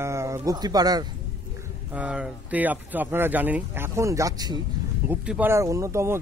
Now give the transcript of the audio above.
গুপ্তিপাড়ার তে আপনারা জানেনই। এখন যাচ্ছি গুপ্তিপাড়ার অন্যতম